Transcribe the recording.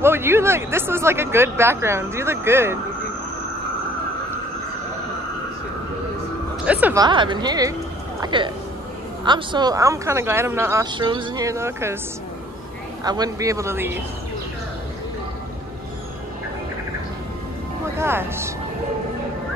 Well, you look, this was like a good background. You look good. It's a vibe in here. I'm kind of glad I'm not off shrooms in here though, because I wouldn't be able to leave. Oh my gosh.